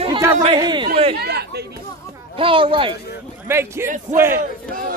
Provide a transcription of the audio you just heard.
Get that right hand. Quit. Power right. Make him quit.